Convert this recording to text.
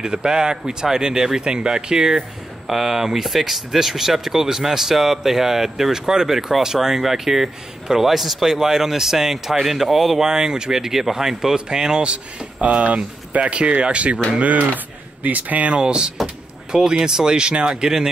To the back, we tied into everything back here. We fixed this receptacle that was messed up. There was quite a bit of cross wiring back here. Put a license plate light on this thing, tied into all the wiring, which we had to get behind both panels. Back here, actually remove these panels, pull the insulation out, get in there.